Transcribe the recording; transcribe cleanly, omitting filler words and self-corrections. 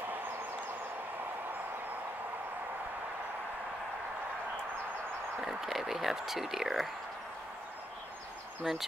Okay, we have two deer. Munch.